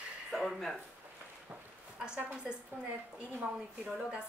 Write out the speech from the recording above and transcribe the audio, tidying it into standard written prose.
Sau urmează. Așa cum se spune, inima unui filolog.